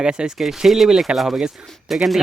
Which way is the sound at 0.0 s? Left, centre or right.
Right.